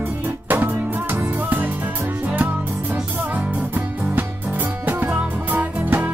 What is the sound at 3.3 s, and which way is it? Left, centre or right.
Music, right.